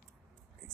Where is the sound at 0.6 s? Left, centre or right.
Centre.